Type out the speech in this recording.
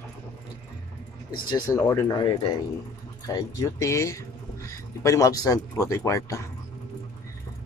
It's just an ordinary day. Kay duty, di pa mo absent ko tay kwarta.